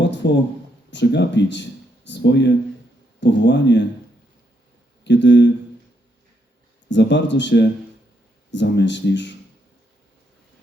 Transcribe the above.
Łatwo przegapić swoje powołanie, kiedy za bardzo się zamyślisz.